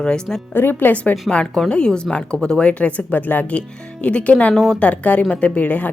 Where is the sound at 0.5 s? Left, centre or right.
Left.